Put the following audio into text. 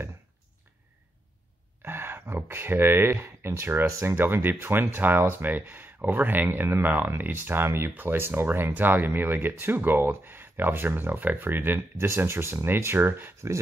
Okay, interesting. Delving deep, twin tiles may overhang in the mountain. Each time you place an overhang tile, you immediately get 2 gold. The office room has no effect for you. Disinterest in nature. So these